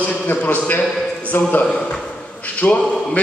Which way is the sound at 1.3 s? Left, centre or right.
Left.